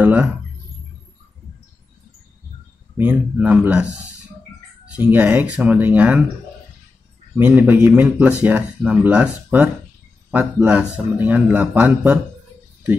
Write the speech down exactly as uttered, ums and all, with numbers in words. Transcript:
Adalah min enam belas. Sehingga X sama dengan min dibagi min plus ya, enam belas per empat belas sama dengan delapan per tujuh.